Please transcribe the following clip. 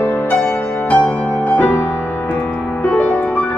(no speech)